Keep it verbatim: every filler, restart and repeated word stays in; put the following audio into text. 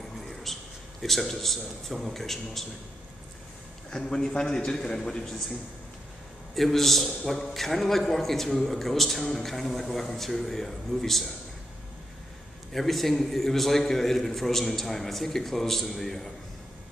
Many years, except as uh, film location mostly. And when you finally did get in, what did you see? It was like kind of like walking through a ghost town and kind of like walking through a, uh, movie set. Everything, it was like uh, it had been frozen in time. I think it closed in the uh,